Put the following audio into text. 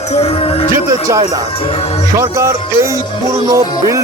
যেতে চায় না। সরকার এই পূর্ণ।